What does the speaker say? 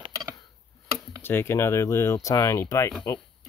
Take another little tiny bite. Oh.